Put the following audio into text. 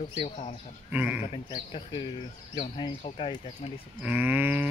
ลูกซีลขาวนะครับ อืม มันจะเป็นแจ็คก็คือโยนให้เข้าใกล้แจ็คมากที่สุด อืม